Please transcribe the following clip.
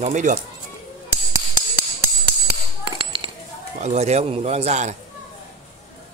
Nó mới được. Mọi người thấy không, nó đang ra này.